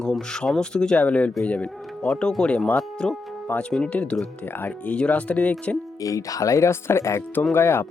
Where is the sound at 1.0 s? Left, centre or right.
Left.